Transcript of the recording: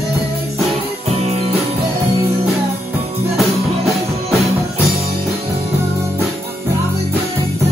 She takes me away to that special place, and if I see you, I'd probably break.